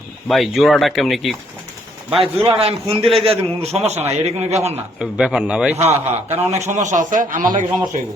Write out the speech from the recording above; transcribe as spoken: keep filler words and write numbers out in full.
ভাই, জোড়াটা কেমনি কি? ভাই, জোড়াটা আমি ফোন দিলে দিয়ে দিব, কোনো সমস্যা নাই, এটা কোনো ব্যাপার না। ব্যাপার না ভাই। হ্যাঁ হ্যাঁ, কারণ অনেক সমস্যা আছে, আমার লাগে সমস্যা হইব।